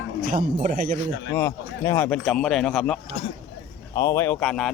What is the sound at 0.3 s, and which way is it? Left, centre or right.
Speech, right.